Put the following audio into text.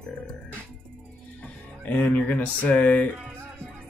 And you're going to say